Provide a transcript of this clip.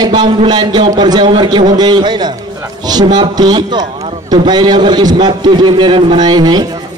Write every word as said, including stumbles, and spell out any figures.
Boundary line के ऊपर से ओवर की हो गई समाप्ति। तो पहले ओवर की समाप्ति, टीम ने रन बनाए हैं।